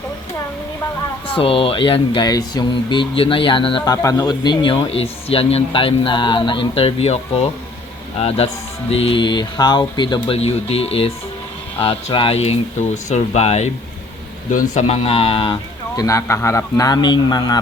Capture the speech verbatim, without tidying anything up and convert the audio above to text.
Ng limang araw. So, ayan guys, yung video na yan na napapanood ninyo is yan yung time na na-interview ako. Uh, that's the how P W D is uh, trying to survive doon sa mga kinakaharap naming mga.